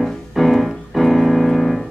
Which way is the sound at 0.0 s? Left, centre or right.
Centre.